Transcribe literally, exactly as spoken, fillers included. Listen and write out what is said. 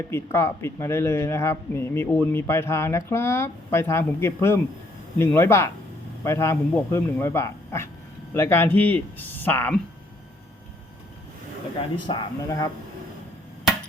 ปิดก็ปิดมาได้เลยนะครับ นี่มีโอนมีปลายทางนะครับ ปลายทางผมเก็บเพิ่ม หนึ่งร้อย บาท ปลายทางผมบวกเพิ่ม หนึ่งร้อย บาทอ่ะรายการที่ สาม รายการที่ สาม แล้วนะครับ